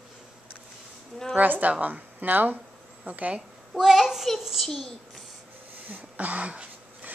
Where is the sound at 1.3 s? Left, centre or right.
Right.